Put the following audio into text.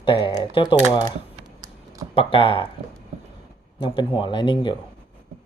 แต่เจ้าตัว ปากกา ยังเป็นหัว Lightning อยู่